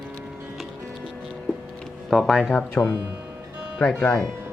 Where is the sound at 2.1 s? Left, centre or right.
Centre.